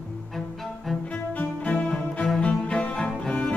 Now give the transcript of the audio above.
(no speech)